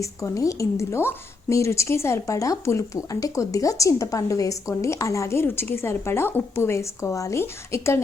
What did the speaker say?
తీసుకొని ఇందులో మీ రుచికి సరిపడా పులుపు అంటే కొద్దిగా చింతపండు వేసుకోండి. అలాగే రుచికి సరిపడా ఉప్పు వేసుకోవాలి. ఇక్కడ.